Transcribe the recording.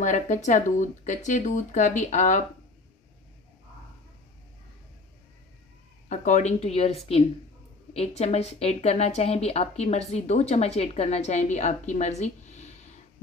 हमारा कच्चा दूध, कच्चे दूध का भी आप according to your skin 1 चम्मच ऐड करना चाहें भी आपकी मर्ज़ी, 2 चम्मच ऐड करना चाहें भी आपकी मर्ज़ी।